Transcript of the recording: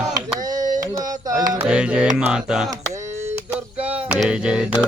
జై మాతా. జై జై మాతా. జై దుర్గా. జై జై దుర్గా.